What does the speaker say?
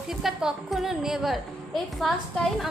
Flipkart কখনো never, এই first time.